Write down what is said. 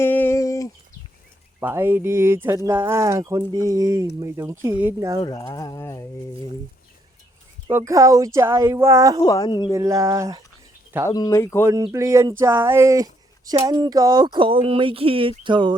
ไปดีเถิดนาคนดีไม่ต้องคิดอะไร ก็เข้าใจว่าวันเวลาทำให้คนเปลี่ยนใจ ฉันก็คงไม่คิดโทษ